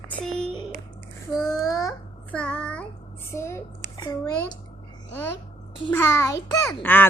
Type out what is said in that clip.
3 4 5 6 7 8 9 10.